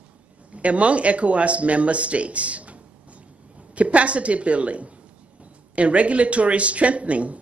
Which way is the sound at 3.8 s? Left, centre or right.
Right.